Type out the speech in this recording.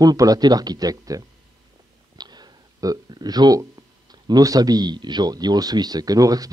Culpa la té l'arquitecte. Jo no sabia, jo, diu el Suïssa, que no.